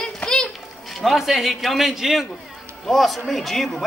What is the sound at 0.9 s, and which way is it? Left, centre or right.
A man's voice, centre.